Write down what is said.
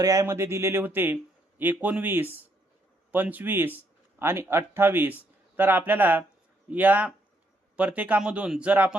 पर्यायामध्ये दिलेले होते 19, 25 आणि 28. तर आपल्याला या प्रत्येकामधून जर आपण